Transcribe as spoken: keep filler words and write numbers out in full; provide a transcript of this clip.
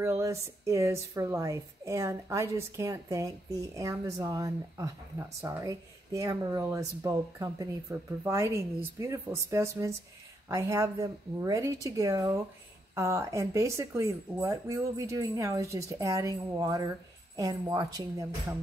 Amaryllis is for life, and I just can't thank the Amazon, uh, not sorry, the Amaryllis Bulb Company for providing these beautiful specimens. I have them ready to go, uh, and basically what we will be doing now is just adding water and watching them come.